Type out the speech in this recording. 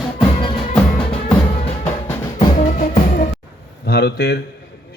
ভারতের।